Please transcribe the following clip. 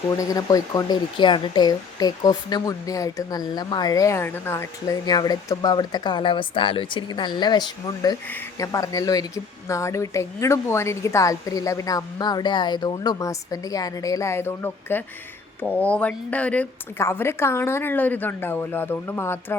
കൂടെ ഇങ്ങനെ പോയിക്കൊണ്ടിരിക്കുകയാണ്. ടേക്ക് ഓഫിന് മുന്നേ ആയിട്ട് നല്ല മഴയാണ് നാട്ടിൽ. ഇനി അവിടെ എത്തുമ്പോൾ അവിടുത്തെ കാലാവസ്ഥ ആലോചിച്ച് എനിക്ക് നല്ല വിഷമമുണ്ട്. ഞാൻ പറഞ്ഞല്ലോ, എനിക്ക് നാട് വിട്ട് എങ്ങോട്ടും പോകാൻ എനിക്ക് താല്പര്യമില്ല. പിന്നെ അമ്മ അവിടെ ആയതുകൊണ്ടും ഹസ്ബൻഡ് കാനഡയിലായതുകൊണ്ടും ഒക്കെ പോവേണ്ട ഒരു, അവരെ കാണാനുള്ള ഒരു ഇതുണ്ടാവുമല്ലോ, അതുകൊണ്ട് മാത്രമാണ്.